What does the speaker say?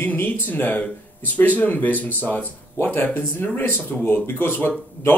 You need to know, especially on investment sides, what happens in the rest of the world, because what Don